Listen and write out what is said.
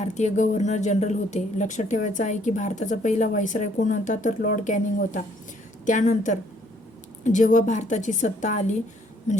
भारतीय governor general होते. लक्षात ठेवायचं आहे की भारताचा पहिला व्हाईसरॉय कोण होता? तर लॉर्ड कॅनिंग होता. त्यानंतर जेव्हा भारताची सत्ता आली, म्हणजे.